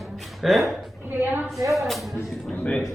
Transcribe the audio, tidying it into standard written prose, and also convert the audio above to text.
¿Qué? Quería más feo para Sí.